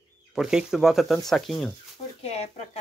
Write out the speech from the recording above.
Por que que tu bota tanto saquinho? Porque é pra